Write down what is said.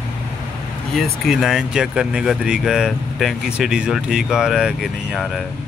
ये इसकी line check करने का तरीका है, टैंकी से डीजल ठीक आ रहा है कि नहीं आ रहा है।